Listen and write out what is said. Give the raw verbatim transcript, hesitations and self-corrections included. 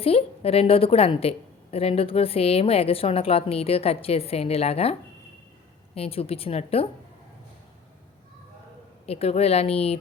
రెండోది కూడా అంతే, రెండోది కూడా సేమ్ ఎగస్ట్రా ఉన్న క్లాత్ నీట్గా కట్ చేసేయండి ఇలాగా నేను చూపించినట్టు. ఇక్కడ కూడా ఇలా నీట్.